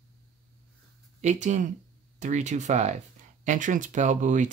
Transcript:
18325, entrance bell buoy.